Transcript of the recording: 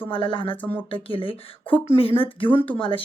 तुम्हाला लहानाचं मोठं केलंय, खूप मेहनत घेऊन तुम्हाला.